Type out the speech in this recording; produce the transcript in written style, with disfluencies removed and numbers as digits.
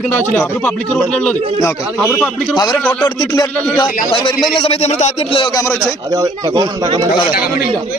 ആവശ്യമില്ല. അവർ പബ്ലിക് റോഡിലുള്ളത്. അവർ പബ്ലിക് അവരെ ഫോട്ടോ എടുത്തിട്ടില്ല. അവർ വരുന്ന സമയത്ത് നമ്മൾ താത്തിയിട്ടില്ലല്ലോ ക്യാമറ വെച്ച്.